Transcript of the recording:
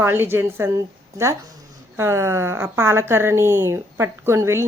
Colony gents అంతా ఆ పాలకర్రని పట్టుకొని వెళ్ళి.